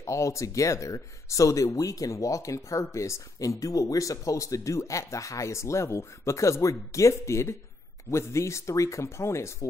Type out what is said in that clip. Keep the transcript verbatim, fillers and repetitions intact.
All together so that we can walk in purpose and do what we're supposed to do at the highest level, because we're gifted with these three components for.